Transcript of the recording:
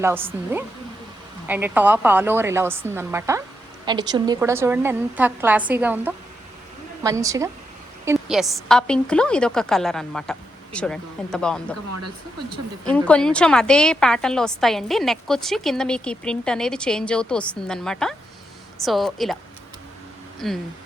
ఇలా వస్తుంది. And top all over ఇలా వస్తుంది అనమాట. అండ్ చున్నీ కూడా చూడండి ఎంత క్లాసీగా ఉందో మంచిగా. ఎస్, ఆ పింక్లో ఇది ఒక కలర్ అనమాట. చూడండి ఎంత బాగుందో. మోడల్స్ కొంచెం. ఇంకొంచెం అదే ప్యాటర్న్లో వస్తాయండి. నెక్ వచ్చి కింద మీకు ఈ ప్రింట్ అనేది చేంజ్ అవుతూ వస్తుందన్నమాట. సో ఇలా.